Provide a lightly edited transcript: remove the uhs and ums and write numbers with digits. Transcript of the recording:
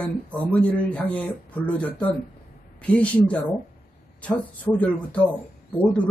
어머니를 향해 불러줬던 배신자로 첫 소절부터 모두를.